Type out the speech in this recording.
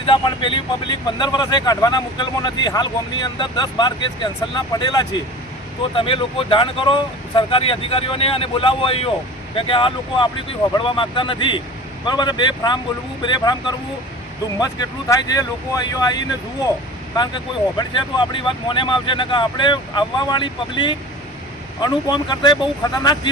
પણ પેલી પબ્લિક 15 વર્ષે કાઢવાના મુશ્કેલમાં નથી. હાલ ગામની અંદર 10-12 કેસ કેન્સલના પડેલા છે. તો તમે લોકો જાણ કરો સરકારી અધિકારીઓને અને બોલાવો અહીંયા, કે આ લોકો આપણી કોઈ હોભળવા માંગતા નથી, બરોબર? બે ફ્રામ બોલવું, બે ફ્રામ કરવું, ધુમ્મસ કેટલું થાય છે, લોકો અહીંયા આવીને જુઓ. કારણ કે કોઈ હોભળશે તો આપણી વાત મોનેમાં આવશે, નકર આપણે આવવાવાળી પબ્લિક અણુબોમ્બ કરતા બહુ ખતરનાક ચીજ.